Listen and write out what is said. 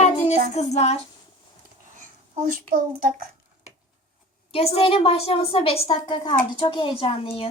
Geldiniz kızlar. Hoş bulduk. Gösterinin başlamasına 5 dakika kaldı. Çok heyecanlıyız.